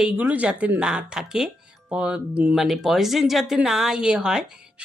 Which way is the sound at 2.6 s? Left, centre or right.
Centre.